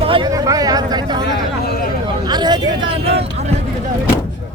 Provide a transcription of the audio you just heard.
আরে এদিকে যান।